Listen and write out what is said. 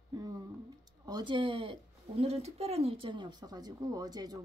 오늘은 특별한 일정이 없어가지고 어제 좀.